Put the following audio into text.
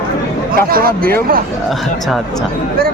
Customer দিয়েও। আচ্ছা আচ্ছা।